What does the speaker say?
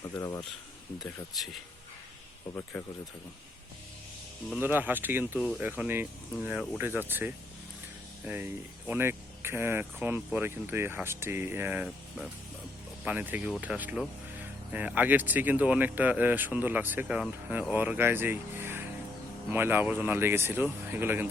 আপনাদের আবার দেখাচ্ছি, অপেক্ষা করে থাকুন। বন্ধুরা, হাঁসটি কিন্তু এখনই উঠে যাচ্ছে। এই অনেকক্ষণ পরে কিন্তু এই হাঁসটি পানি থেকে উঠে আসলো। আগের চেয়ে কিন্তু অনেকটা সুন্দর লাগছে, কারণ ওর গায়ে যেই ময়লা আবর্জনা লেগেছিল এগুলো কিন্তু।